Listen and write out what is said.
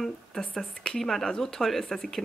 Dass das Klima da so toll ist, dass die Kinder